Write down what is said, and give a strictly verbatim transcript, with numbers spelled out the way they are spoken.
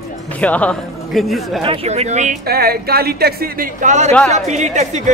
क्या? गंजी स्वैग। काली टैक्सी नहीं, काला रिक्शा, पीली टैक्सी।